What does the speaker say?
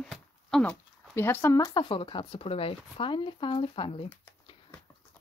Oh no, we have some master photo cards to put away. Finally, finally, finally.